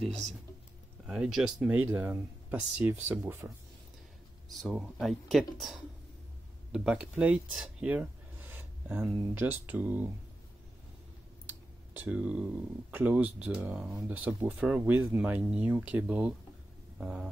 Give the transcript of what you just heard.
This I just made a passive subwoofer. So I kept the back plate here, and just to close the subwoofer with my new cable.